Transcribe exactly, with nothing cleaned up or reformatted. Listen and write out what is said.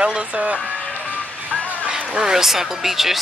Umbrellas up. We're real simple beaches.